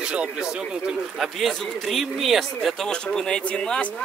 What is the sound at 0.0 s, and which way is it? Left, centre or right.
Speech, centre.